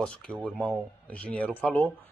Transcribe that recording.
Que o irmão engenheiro falou.